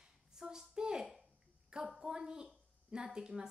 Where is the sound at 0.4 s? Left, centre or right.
Centre.